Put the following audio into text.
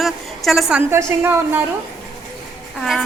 చాలా సంతోషంగా ఉన్నారు.